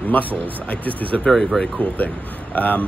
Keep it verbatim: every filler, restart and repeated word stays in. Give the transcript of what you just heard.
Muscles, I just is a very, very cool thing. Um,